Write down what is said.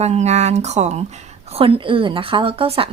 ลังงานของคนอื่นนะคะ แล้วก็สา